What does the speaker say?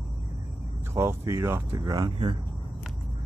12 feet off the ground here.